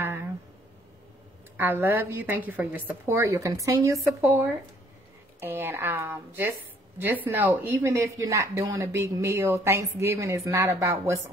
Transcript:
I love you. Thank you for your support, your continued support. And just know, even if you're not doing a big meal, Thanksgiving is not about what's